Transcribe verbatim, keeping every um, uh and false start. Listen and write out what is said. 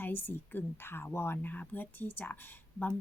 ช้สีกึ่งถาวรนะคะ เพื่อที่จะบำ